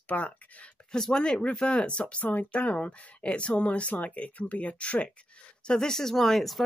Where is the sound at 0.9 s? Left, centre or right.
Centre.